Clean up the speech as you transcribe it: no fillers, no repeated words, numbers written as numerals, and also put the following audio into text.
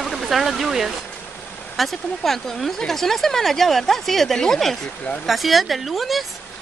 Porque empezaron las lluvias. ¿Hace como cuánto? Casi una semana ya, ¿verdad? Sí, desde el lunes. Sí, claro. Casi desde el lunes.